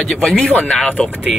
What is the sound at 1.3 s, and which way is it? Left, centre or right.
Speech, centre.